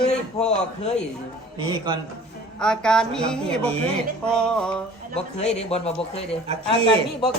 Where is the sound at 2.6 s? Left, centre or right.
Centre.